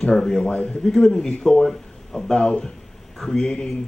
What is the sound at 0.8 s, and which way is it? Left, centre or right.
A man's voice, centre.